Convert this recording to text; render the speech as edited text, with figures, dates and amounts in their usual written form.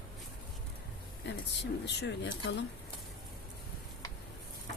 Evet, şimdi şöyle yapalım.